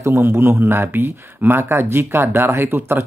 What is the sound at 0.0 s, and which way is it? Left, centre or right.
Speech, right.